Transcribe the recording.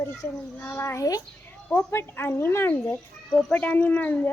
परीक्षण नाव आहे पोपट आणि मांजर. पोपट आणि मांजर.